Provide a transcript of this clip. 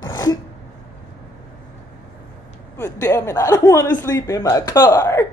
But damn it, I don't want to sleep in my car.